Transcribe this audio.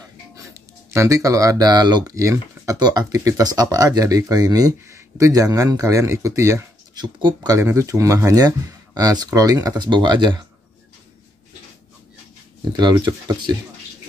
Nanti kalau ada login atau aktivitas apa aja di iklan ini, itu jangan kalian ikuti ya. Cukup kalian itu cuma hanya scrolling atas bawah aja. Ini terlalu cepat sih.